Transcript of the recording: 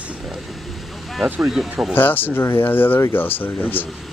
That's where you get in trouble. Passenger, yeah, there he goes. There he goes.